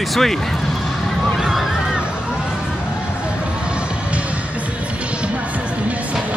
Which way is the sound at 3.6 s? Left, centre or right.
Centre.